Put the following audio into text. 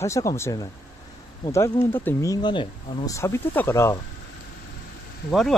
会社かもしれない。もうだいぶだって民がね、錆びてたから、割るわ。